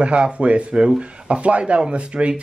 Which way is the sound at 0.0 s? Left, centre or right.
Right.